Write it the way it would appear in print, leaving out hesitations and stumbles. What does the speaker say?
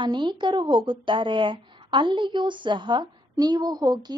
ಅನೇಕರು ಹೋಗುತ್ತಾರೆ. ಅಲ್ಲಿಯೂ ಸಹ ನೀವು ಹೋಗಿ.